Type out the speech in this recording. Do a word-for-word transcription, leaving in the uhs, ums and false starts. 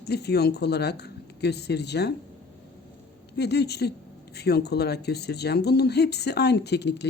Fiyonk olarak göstereceğim. Ve de üçlü fiyonk olarak göstereceğim. Bunun hepsi aynı teknikle.